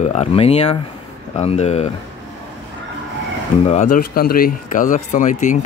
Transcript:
Armenia and the other country, Kazakhstan, I think.